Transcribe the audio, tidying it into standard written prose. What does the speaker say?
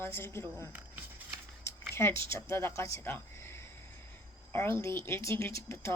슬기로운. Catch 잡다, 낚아채다. Early 일찍 일찍부터.